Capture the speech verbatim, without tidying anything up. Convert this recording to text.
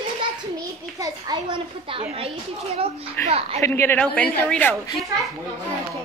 That to me because I want to put that on my YouTube channel, but I couldn't get it open. Doritos.